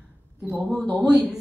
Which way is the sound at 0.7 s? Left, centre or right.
Centre.